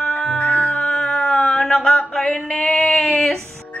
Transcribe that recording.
Ah, nakakainis.